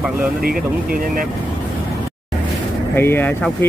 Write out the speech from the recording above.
Bạn lừa nó đi cái đúng chưa nha anh em. Thì sau khi.